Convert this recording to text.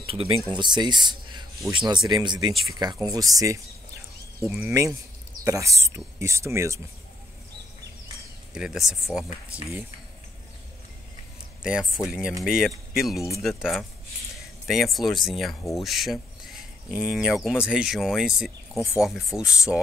Tudo bem com vocês? Hoje nós iremos identificar com você o mentrasto, isto mesmo. Ele é dessa forma aqui. Tem a folhinha meia peluda, tá? Tem a florzinha roxa. Em algumas regiões, conforme for o